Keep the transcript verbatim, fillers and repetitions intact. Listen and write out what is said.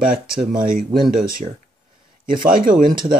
Back to my windows here. If I go into that